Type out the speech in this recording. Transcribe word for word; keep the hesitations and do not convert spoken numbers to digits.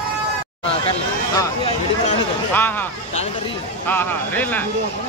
हाँ कर ले। हाँ वीडियो बनाने हाँ हाँ रील। हाँ हाँ रील ना।